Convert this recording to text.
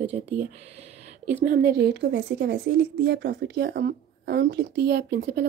हो जाती है। इसमें हमने रेट को वैसे का वैसे ही लिख दिया है, प्रॉफिट के अमाउंट लिख दिया है, प्रिंसिपल।